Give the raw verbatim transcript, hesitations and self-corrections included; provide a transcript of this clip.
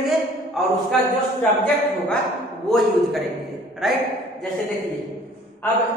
और उसका जो सब्जेक्ट होगा वो यूज करेंगे, राइट। जैसे देखिए अब।